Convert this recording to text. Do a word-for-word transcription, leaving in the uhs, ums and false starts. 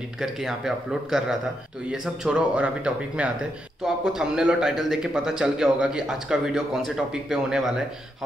Edit करके यहाँ पे अपलोड कर रहा था। तो ये सब छोड़ो और अभी टॉपिक में आते हैं। तो आपको थंबनेल और टाइटल देख के पता चल गया होगा कि आज का वीडियो कौन से टॉपिक पे होने वाला है।